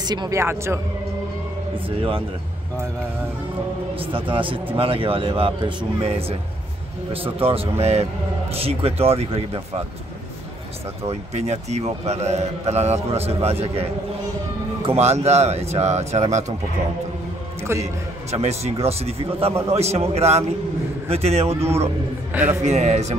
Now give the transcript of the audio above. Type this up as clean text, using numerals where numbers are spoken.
Prossimo viaggio. Inizio io, Andre. Vai, vai, vai. È stata una settimana che valeva penso un mese. Questo tor secondo me 5 tor di quelli che abbiamo fatto. È stato impegnativo per la natura selvaggia che comanda e ci ha remato un po' contro. Quindi ci ha messo in grosse difficoltà, ma noi siamo grami, noi teniamo duro e alla fine siamo